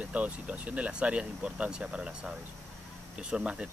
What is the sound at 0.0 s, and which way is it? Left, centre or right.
Speech, right.